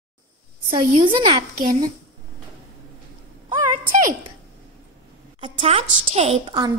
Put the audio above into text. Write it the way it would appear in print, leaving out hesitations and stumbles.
So use a napkin or tape. Attach tape on